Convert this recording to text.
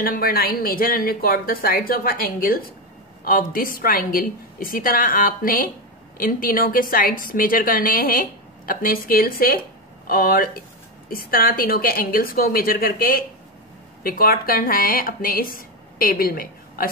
Number 9, measure and record the sides of angles of this triangle. इसी तरह आपने इन तीनों के साइड्स मेजर करने हैं अपने स्केल से और इस तरह तीनों के एंगल्स को मेजर करके रिकॉर्ड करना है अपने इस टेबल में। और।